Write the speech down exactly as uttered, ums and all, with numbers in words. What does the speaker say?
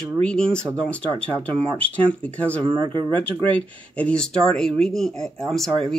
Reading, so don't start till after March tenth because of Mercury retrograde. If you start a reading, I'm sorry, if you